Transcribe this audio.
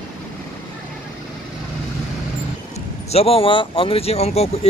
जब उहाँ अङ्ग्रेजी अङ्कको।